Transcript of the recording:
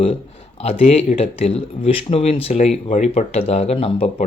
அதே இடத்தில் விஷ்ணுவின் சிலை வழிபட்டதாக நம்பப்படுகிறது.